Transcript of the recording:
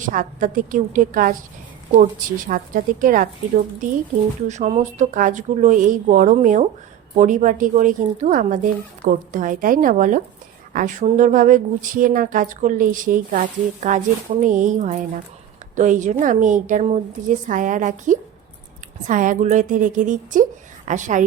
7টা থেকে উঠে কাজ করছি, 7টা থেকে রাত্রির অবধি কিন্তু সমস্ত কাজগুলো এই গরমেও পরিপাটি করে কিন্তু আমাদের করতে হয়, তাই না বলো? আর সুন্দরভাবে গুছিয়ে না কাজ করলেই সেই কাজের কোনো এই হয় না। তো এই জন্য আমি এইটার মধ্যে যে ছায়া রাখি, ছায়াগুলো এতে রেখে দিচ্ছি। আর শাড়ি।